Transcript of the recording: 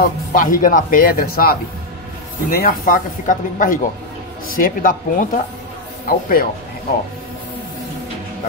Barriga na pedra, sabe? E nem a faca ficar também com barriga, ó. Sempre da ponta ao pé, ó. Ó. Tá